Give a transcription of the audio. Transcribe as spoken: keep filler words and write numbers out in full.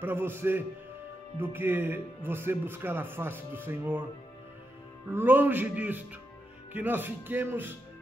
Para você do que você buscar a face do Senhor. Longe disto, que nós fiquemos.